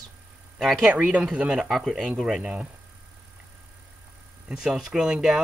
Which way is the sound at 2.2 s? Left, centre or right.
Centre.